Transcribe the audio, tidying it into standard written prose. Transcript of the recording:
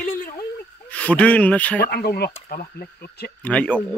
सुदो नोंना फिसाया। आं गावनो।